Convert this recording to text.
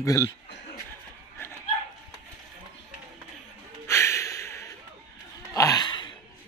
Google. Ah.